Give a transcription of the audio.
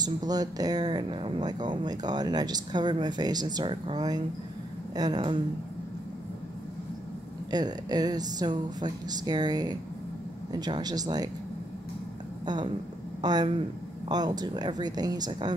Some blood there, and I'm like, oh my god, and I just covered my face and started crying, and it is so fucking scary. And Josh is like, I'll do everything. He's like,